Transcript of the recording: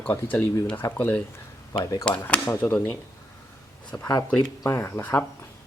ก่อนที่จะรีวิวนะครับ ก็เลยปล่อยไปก่อนนะครับสำหรับเจ้าตัวนี้ สภาพกริบมากนะครับ